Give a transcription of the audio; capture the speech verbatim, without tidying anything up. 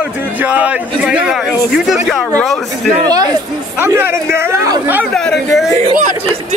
John, you just got, you just got roasted. What? I'm not a nerd. I'm not a nerd. He watches.